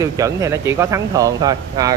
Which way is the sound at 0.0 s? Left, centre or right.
Centre.